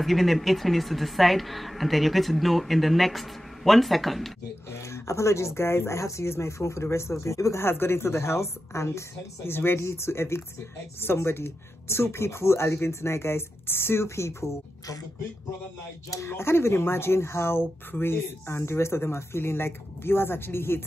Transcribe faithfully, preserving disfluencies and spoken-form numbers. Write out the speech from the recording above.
Giving them eight minutes to decide, and then you're going to know in the next one second. Apologies, guys, I have to use my phone for the rest of this. Ebuka has got into the house and he's ready to evict somebody. Two people are leaving tonight, guys. Two people. I can't even imagine how Praise and the rest of them are feeling. Like, viewers actually hate.